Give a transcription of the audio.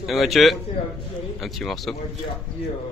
Et Mathieu, un petit morceau.